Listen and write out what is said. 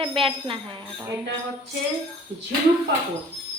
Bat না, হ্যাঁ। এটা হচ্ছে ঝিনুক পাঁপড়।